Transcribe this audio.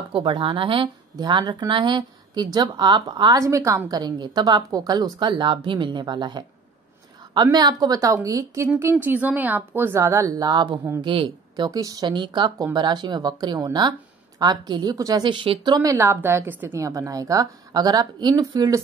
आपको बढ़ाना है। ध्यान रखना है कि जब आप आज में काम करेंगे तब आपको कल उसका लाभ भी मिलने वाला है। अब मैं आपको बताऊंगी किन किन चीजों में आपको ज्यादा लाभ होंगे, क्योंकि शनि का कुंभ राशि में वक्री होना आपके लिए कुछ ऐसे क्षेत्रों में लाभदायक स्थितियां बनाएगा। अगर आप इन फील्ड